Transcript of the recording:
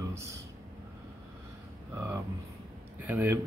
And